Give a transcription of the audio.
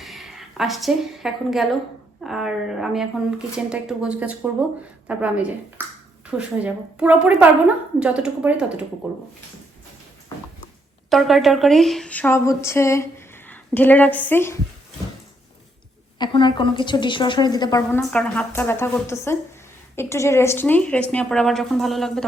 আসছে, এখন গেল। আর আমি এখন কিচেনটা একটু গোছগাছ করবো, তারপর আমি যে ঠুস হয়ে যাব। পুরোপুরি পারবো না, যতটুকু পারি ততটুকু করব। তরকারি টরকারি সব হচ্ছে ঢেলে রাখছি। এখন আর কোনো কিছু ডিশওয়াশারে দিতে পারবো না, কারণ হাতটা ব্যথা করতেছে। একটু যে রেস্ট নেই, রেস্ট নেওয়ার পর আবার যখন ভালো লাগবে।